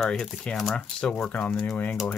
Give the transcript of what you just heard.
Sorry, hit the camera. Still working on the new angle here.